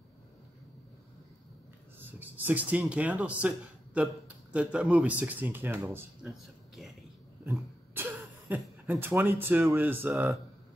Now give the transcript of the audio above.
16 Candles? That movie, 16 Candles. That's so gay. And 22 is...